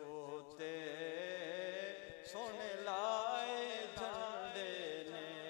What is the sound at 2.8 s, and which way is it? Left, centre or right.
Music, left.